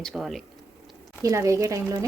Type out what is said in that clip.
వేయించుకోవాలి. ఇలా వేగే టైంలోనే.